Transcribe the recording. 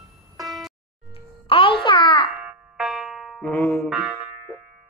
哎呀。